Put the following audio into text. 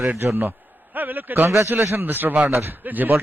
জন্য। Congratulation mister Warner, যে বল।